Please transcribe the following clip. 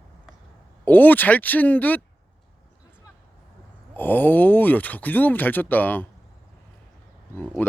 오, 잘 친 듯. 오, 야, 그 정도면 잘 쳤다. 오,